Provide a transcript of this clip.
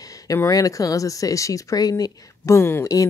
And Miranda comes and says she's pregnant. Boom, end.